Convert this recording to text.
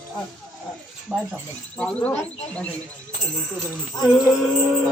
By.